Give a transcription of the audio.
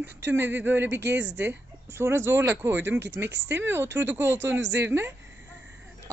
Tüm evi böyle bir gezdi. Sonra zorla koydum. Gitmek istemiyor. Oturdu koltuğun üzerine.